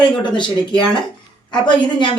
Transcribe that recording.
ഇങ്ങോട്ടൊന്ന് ക്ഷണിക്കുകയാണ്. അപ്പോൾ ഇത് ഞാൻ